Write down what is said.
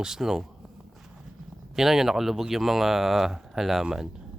Snow. Tingnan nyo, nakalubog yung mga halaman.